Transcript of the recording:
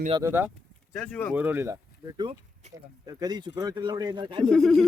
मी जातो आता चल शुभम. बोरिवलीला. भेटू कधी शुक्रवारी लवडे येणार काय?